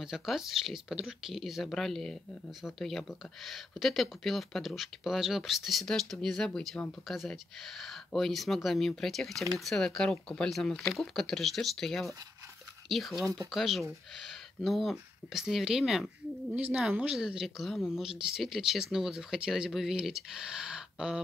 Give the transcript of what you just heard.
Заказ, шли из подружки и забрали золотое яблоко. Вот это я купила в подружке. Положила просто сюда, чтобы не забыть вам показать. Ой, не смогла мимо пройти, хотя у меня целая коробка бальзамов для губ, которая ждет, что я их вам покажу. Но в последнее время, не знаю, может, это реклама, может, действительно честный отзыв, хотелось бы верить.